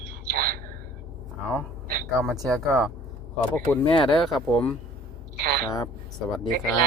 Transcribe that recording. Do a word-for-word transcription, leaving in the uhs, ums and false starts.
ค่ะ เอาก็มาเชียร์ก็ขอบพระคุณแม่เด้อครับผม ค่ะ ครับ สวัสดีครั ไม่เป็นไร